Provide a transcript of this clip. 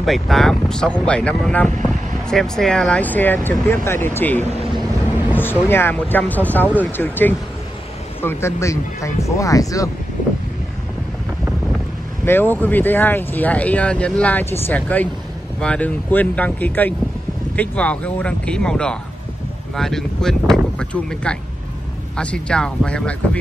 78 607 555. Xem xe, lái xe trực tiếp tại địa chỉ số nhà 166 đường Trường Chinh, phường Tân Bình, thành phố Hải Dương. Nếu quý vị thấy hay thì hãy nhấn like, chia sẻ kênh và đừng quên đăng ký kênh, kích vào cái ô đăng ký màu đỏ và đừng quên kích vào quả chuông bên cạnh. Xin chào và hẹn gặp lại quý vị.